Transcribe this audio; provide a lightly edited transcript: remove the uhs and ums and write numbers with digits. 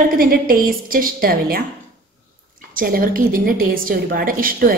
ചിലർക്ക് ഇതിന്റെ ടേസ്റ്റ് ഇഷ്ടാവില്ല, ചിലവർക്ക് ഇതിന്റെ ടേസ്റ്റ് ഒരുപാട് ഇഷ്ടമായിരിക്കും.